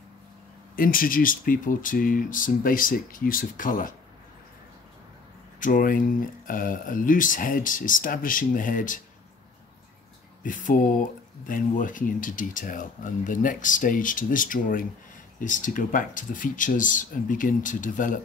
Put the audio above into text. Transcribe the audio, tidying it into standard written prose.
Introduced people to some basic use of colour, drawing a loose head, establishing the head before then working into detail. And the next stage to this drawing is to go back to the features and begin to develop.